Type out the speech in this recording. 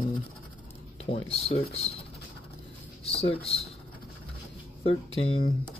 26, 6, 13.